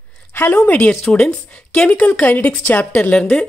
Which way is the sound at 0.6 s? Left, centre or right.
Left.